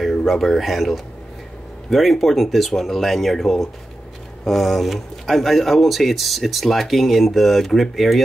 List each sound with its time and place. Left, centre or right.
0.0 s speech: centre